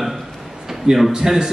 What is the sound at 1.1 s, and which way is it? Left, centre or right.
Speech, centre.